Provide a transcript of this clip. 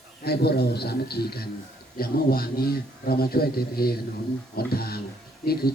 ให้พวกเราสามัคคีกัน อย่างเมื่อวานนี้เรามาช่วยเทถนนหนทาง นี่คือ